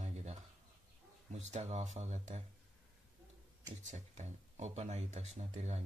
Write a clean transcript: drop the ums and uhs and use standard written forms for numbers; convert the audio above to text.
ಆಗಿದೆ. ಮುಚ್ಚಿದಾಗ ಆಫ್ ಆಗುತ್ತೆ. It's check time. Open ಆಗಿದ ತಕ್ಷಣ ತಿರ್ಗಾ.